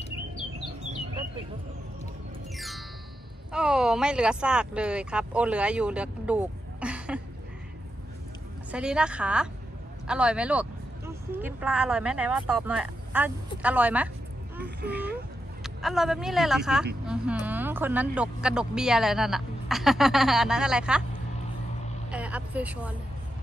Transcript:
โอ้ไม่เหลือซากเลยครับ โอ้เหลืออยู่เหลือกระดูก เซรีน่าขา อร่อยไหมลูก กินปลาอร่อยไหมไหนว่าตอบหน่อยอ่ะอร่อยไหม อร่อยแบบนี้เลยเหรอคะอือหือคนนั้นดกกระดกเบียร์เลยนั่นอ่ะ อันนั้นอะไรคะ Apfelschorle.